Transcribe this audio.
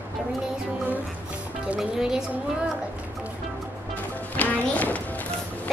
Benda semua. Okay, manual dia semua kat tepi. Ha, ni.